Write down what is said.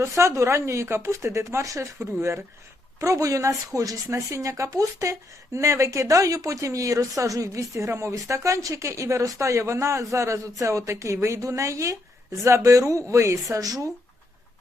Розсаду ранньої капусти Дитмаршер Фрюер. Пробую на схожість насіння капусти, не викидаю, потім її розсаджую в 200-грамові стаканчики і виростає вона, зараз оце отакий вид у неї. Заберу, висажу.